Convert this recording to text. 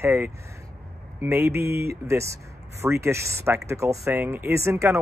Hey, maybe this freakish spectacle thing isn't gonna